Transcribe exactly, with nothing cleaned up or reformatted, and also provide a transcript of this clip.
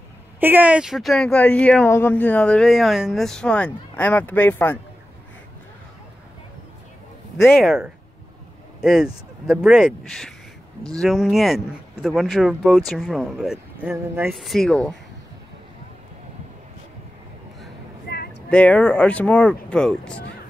Hey guys, Returning Clyde here, and welcome to another video. And in this one, I'm at the Bayfront. There is the bridge, zooming in with a bunch of boats in front of it, and a nice seagull. There are some more boats.